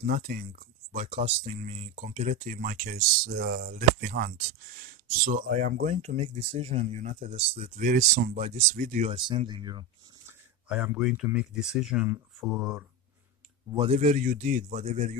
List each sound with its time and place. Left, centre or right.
0.0 s speech: right; by 12.8 s centre
13.7 s speech: centre